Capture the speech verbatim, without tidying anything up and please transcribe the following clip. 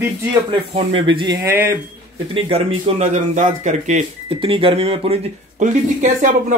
कुलदीप जी अपने फोन में बिजी हैं, इतनी गर्मी को नजरअंदाज करके, इतनी गर्मी में पुनीत जी, कुलदीप जी कैसे आप अपना।